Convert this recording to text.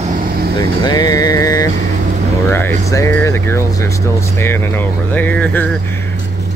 Thing there. No rides there. The girls are still standing over there.